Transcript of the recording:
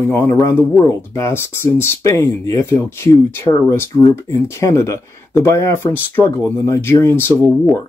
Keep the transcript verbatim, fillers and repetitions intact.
On around the world, Basques in Spain, the F L Q terrorist group in Canada, the Biafran struggle in the Nigerian Civil War.